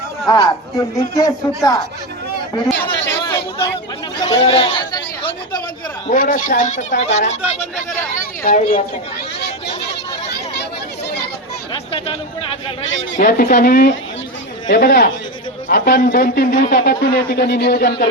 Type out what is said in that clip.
हा, ते लिकेज सुद्धा. तर थोडं शांतता धरा. काय आता? या ठिकाणी हे बघा, आपण 2-3 दिवसापासून या ठिकाणी नियोजन करतो.